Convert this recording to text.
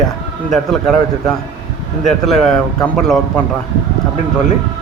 இந்த இடத்துல கடை வச்சுருக்கான், இந்த இடத்துல கம்பெனியில் ஒர்க் பண்ணுறான் அப்படின்னு சொல்லி.